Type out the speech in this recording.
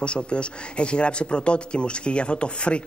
Ο οποίος έχει γράψει πρωτότυπη μουσική για αυτό το φρίκ.